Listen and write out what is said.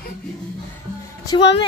She want me.